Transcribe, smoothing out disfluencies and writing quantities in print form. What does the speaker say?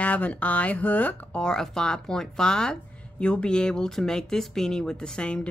Have an iHook or a 5.5, you'll be able to make this beanie with the same